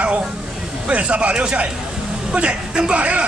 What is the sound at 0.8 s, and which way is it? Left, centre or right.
A man's voice, right.